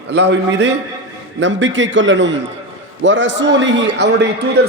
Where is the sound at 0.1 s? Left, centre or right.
Right.